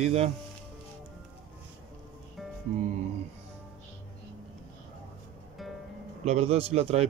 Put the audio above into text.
La verdad sí la trae.